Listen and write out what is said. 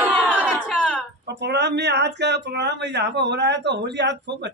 अच्छा। और प्रोग्राम में आज का प्रोग्राम यहाँ पर हो रहा है तो होली आज खूब।